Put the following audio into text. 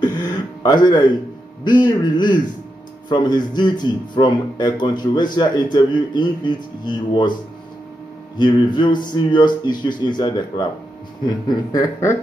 I said that being released from his duty from a controversial interview in which he revealed serious issues inside the club.